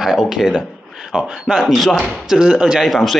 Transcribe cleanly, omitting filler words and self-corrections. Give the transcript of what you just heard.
还 OK 的。好，那你说这个是2加1房，所以。